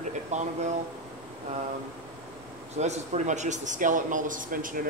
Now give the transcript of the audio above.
At Bonneville. So this is pretty much just the skeleton, all the suspension and